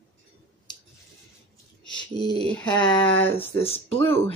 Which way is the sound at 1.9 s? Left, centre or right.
Centre.